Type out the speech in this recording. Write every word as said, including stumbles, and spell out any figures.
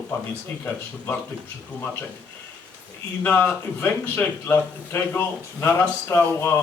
Pamiętnikach wartych przetłumaczenia. I na Węgrzech dlatego narastała.